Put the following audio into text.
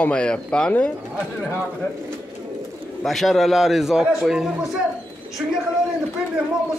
Olmayapman. Basharalaringizni olib qo'ying. Bo'lsa, shunga qilavering deb qo'ying, mehmon bo'lsa.